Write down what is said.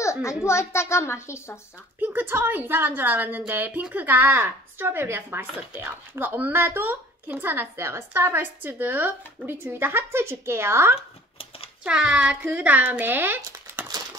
안 좋아했다가 맛있었어. 핑크 처음에 이상한 줄 알았는데 핑크가 strawberry라서 맛있었대요. 그래서 엄마도 괜찮았어요. Starburst도 우리 둘 다 하트 줄게요. 자, 그 다음에.